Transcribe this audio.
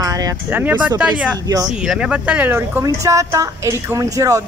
La mia battaglia, presidio. Sì, la mia battaglia l'ho ricominciata e ricomincerò.